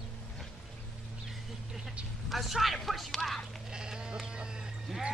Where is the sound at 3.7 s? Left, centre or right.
Centre.